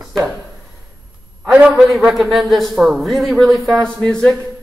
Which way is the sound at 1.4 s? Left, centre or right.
Centre.